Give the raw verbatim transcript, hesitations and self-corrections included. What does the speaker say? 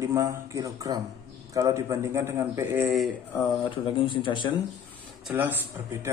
lima kilogram. Kalau dibandingkan dengan P E uh, Duraking Sensation jelas berbeda.